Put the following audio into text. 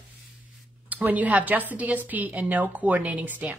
When you have just the DSP and no coordinating stamp.